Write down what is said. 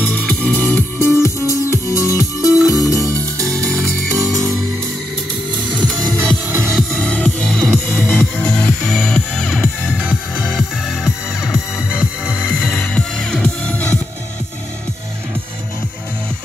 (no speech)